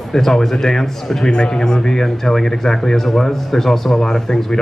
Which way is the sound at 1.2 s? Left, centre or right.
Left.